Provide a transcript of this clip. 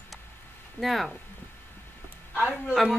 No. I really.